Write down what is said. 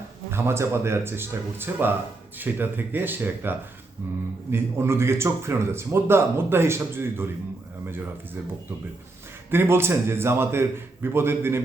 ধামাচাপা দেওয়ার চেষ্টা করছে বা সেটা থেকে সে একটা অন্যদিকে চোখ ফেরানো যাচ্ছে। মোদ্দা হিসাব যদি ধরি মেজর হাফিজের বক্তব্যের, তিনি বলছেন যে জামাতের বিপদের দিনে।